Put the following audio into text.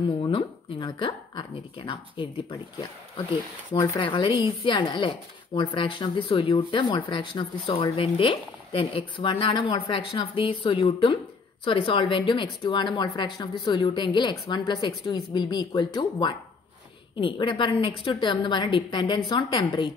മൂന്നും നിങ്ങൾക്ക് അറിഞ്ഞിരിക്കണം, എഴുതി പഠിക്കുക. ഓക്കെ, വളരെ ഈസിയാണ് അല്ലേ? Mole fraction of the solute, mole fraction of the solvent, then X1 ആണ് mole fraction of the സൊല്യൂട്ടും, sorry, സോൾവെന്റും, X2 ആണ് mole fraction of the solute എങ്കിൽ X1 plus X2 is will be equal to 1. ഇനി ഇവിടെ പറഞ്ഞ next term എന്ന് പറഞ്ഞാൽ dependence on temperature.